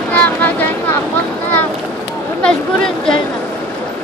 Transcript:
Ne me dayna xwe ne mecbûrin dayna.